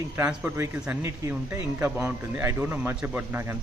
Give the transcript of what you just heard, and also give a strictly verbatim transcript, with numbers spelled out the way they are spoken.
Transport vehicles అన్నిటికీ ఉంటే ఇంకా బాగుంటుంది. I don't know much about, నాకు అంత.